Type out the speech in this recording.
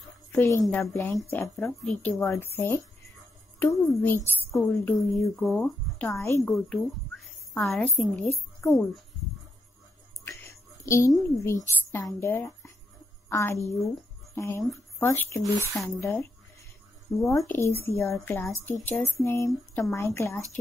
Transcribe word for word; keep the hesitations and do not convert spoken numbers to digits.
Fill in the blanks appropriate word से। To which school do you go? तो I go to Paras English School. In which standard are you? I am first B standard. What is your class teacher's name? तो my class.